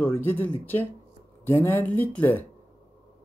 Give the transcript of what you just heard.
Doğru gidildikçe genellikle.